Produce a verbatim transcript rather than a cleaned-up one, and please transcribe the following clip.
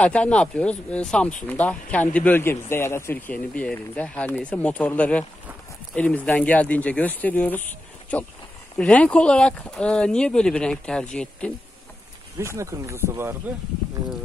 Zaten ne yapıyoruz? Ee, Samsun'da, kendi bölgemizde ya da Türkiye'nin bir yerinde her neyse motorları elimizden geldiğince gösteriyoruz. Çok renk olarak e, niye böyle bir renk tercih ettin? Vişne kırmızısı vardı. Ee,